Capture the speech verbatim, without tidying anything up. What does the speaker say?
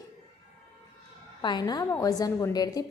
పైన వజన్ గుండేది.